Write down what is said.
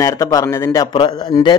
നേരത്തെ പറഞ്ഞതിന്റെ അപ്പുറം.